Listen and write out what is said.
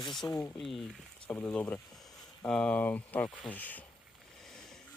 ЗСУ, і все буде добре. Також.